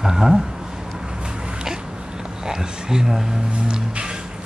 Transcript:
Ajá. Gracias.